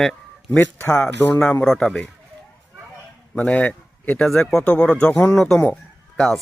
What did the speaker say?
মিথ্যা দুর্নাম রটাবে। মানে এটা যে কত বড় জঘন্যতম কাজ।